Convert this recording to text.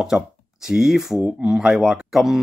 就似乎唔係話咁。